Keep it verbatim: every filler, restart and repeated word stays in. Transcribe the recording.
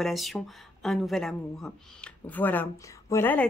Relation, un nouvel amour. Voilà, voilà la